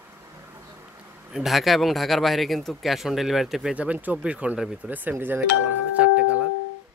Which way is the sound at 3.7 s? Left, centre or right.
Centre.